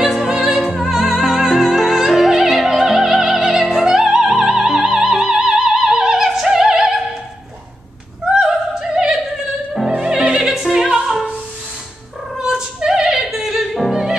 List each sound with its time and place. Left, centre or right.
0.0 s music: centre
8.4 s opera: centre
9.8 s music: centre
10.5 s opera: centre
12.4 s music: centre